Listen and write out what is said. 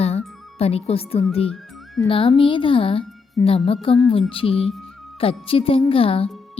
పనికొస్తుంది. నా మీద నమ్మకం ఉంచి ఖచ్చితంగా.